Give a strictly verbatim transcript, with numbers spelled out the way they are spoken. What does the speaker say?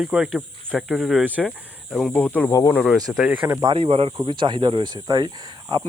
কয়েকটি ফ্যাক্টরি রয়েছে এবং বহুতল ভবনও রয়েছে, তাই এখানে বাড়ি ভাড়ার খুবই চাহিদা রয়েছে। তাই।